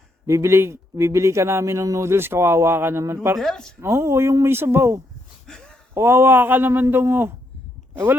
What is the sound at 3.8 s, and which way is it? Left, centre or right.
Speech, right.